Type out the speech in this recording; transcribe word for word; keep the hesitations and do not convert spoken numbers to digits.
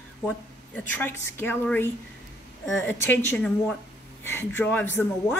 What attracts gallery uh, attention and what drives them away.